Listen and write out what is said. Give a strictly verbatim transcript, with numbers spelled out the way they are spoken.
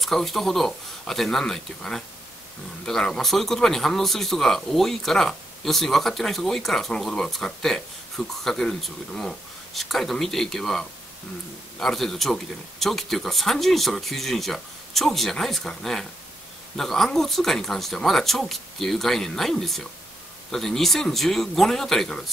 使う人ほど当てにならないっていうかね、うん、だからまあそういう言葉に反応する人が多いから、要するに分かってない人が多いから、その言葉を使ってフックかけるんでしょうけども、しっかりと見ていけば、うん、ある程度長期でね、長期っていうかさんじゅうにちとかきゅうじゅうにちは長期じゃないですからね。だから暗号通貨に関してはまだ長期っていう概念ないんですよ。だってにせんじゅうごねんあたりからです。